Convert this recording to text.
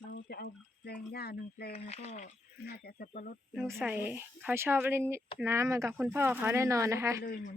เราจะเอาแปลงหญ้าหนึ่งแปลงแล้วก็น่าจะสับปะรด สงสัยเขาชอบเล่นน้ำเหมือนกับคุณพ่อเขาแน่นอนนะคะ เลยเหมือน